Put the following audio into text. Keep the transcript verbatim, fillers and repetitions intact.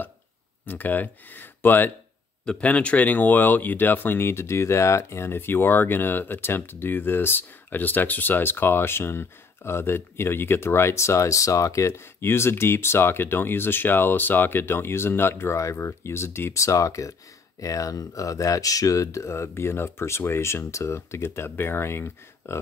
Okay, but the penetrating oil, you definitely need to do that. And if you are gonna attempt to do this, I just exercise caution uh, that you know you get the right size socket. Use a deep socket. Don't use a shallow socket. Don't use a nut driver. Use a deep socket. And uh, that should uh, be enough persuasion to, to get that bearing uh,